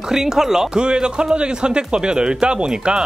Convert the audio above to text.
크림 컬러, 그 외에도 컬러적인 선택 범위가 넓다 보니까